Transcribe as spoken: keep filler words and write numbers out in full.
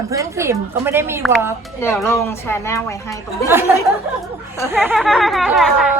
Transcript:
เพื่อนขิมก็ไม่ได้มี vlog เดี๋ยวลง channel ไว้ให้ตรงนี้